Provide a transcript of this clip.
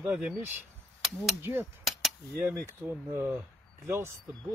Përshëndetje miq. Mu gjetë. Jemi këtu në Klos të.